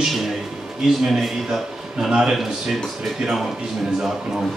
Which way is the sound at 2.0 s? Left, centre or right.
Right.